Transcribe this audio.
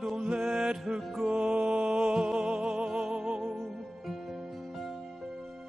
Don't let her go.